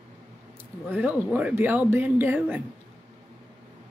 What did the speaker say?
Well, what have y'all been doing?